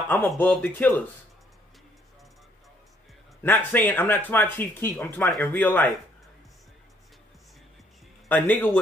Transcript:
I'm above the killers. Not saying, I'm not talking about Chief Keef. I'm talking about in real life. A nigga